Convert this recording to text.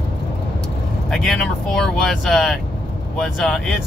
Again, number 4 is